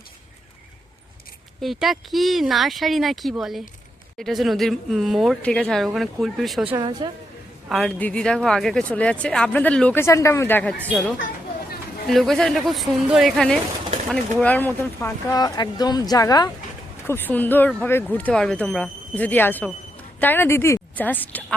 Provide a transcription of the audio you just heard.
এটা কি নার্সারি না কি বলে? এটা হচ্ছে নদীর মোড়, ঠিক আছে। আর ওখানে কুলপির শ্মশান আছে। আর দিদি দেখো আগে আগে চলে যাচ্ছে। আপনাদের লোকেশানটা আমি দেখাচ্ছি, চলো। লোকেশানটা খুব সুন্দর এখানে, মানে ঘোরার মতন ফাঁকা একদম জায়গা, খুব সুন্দরভাবে ঘুরতে পারবে তোমরা যদি আসো, তাই না দিদি? জাস্ট।